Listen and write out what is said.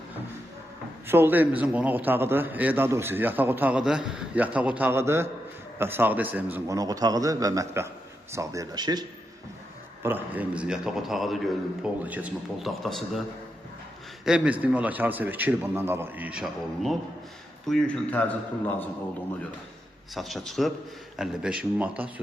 Solda evimizin qonaq otağıdır, daha doğrusu yataq otağıdır, yataq otağıdır və sağda isə evimizin qonaq otağıdır və mətbəx sağda yerləşir. Bura evimizin yataq otağıdır, gördüyünüz pol da keçmə pol taxtasıdır. Evimiz demək olar ki, hardasa 2 il bundan qabaq inşa olunub. Bugünkü gün təcil pul lazım olduğuna görə satışa çıxıb 55 min manata.